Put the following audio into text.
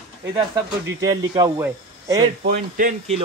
इधर सबको डिटेल लिखा हुआ है। 8.10 किलो।